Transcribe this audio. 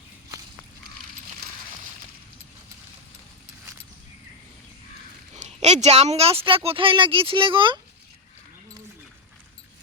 এই জাম গাছটা কোথায় লাগিয়েছিলে গো?